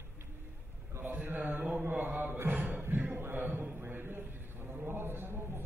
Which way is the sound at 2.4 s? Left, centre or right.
Right.